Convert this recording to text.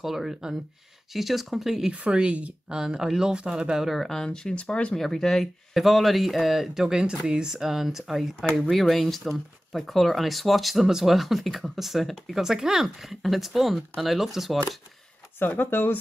Colour, and she's just completely free, and I love that about her, and she inspires me every day. I've already dug into these, and I rearranged them by colour, and I swatched them as well because I can, and it's fun, and I love to swatch. So I got those.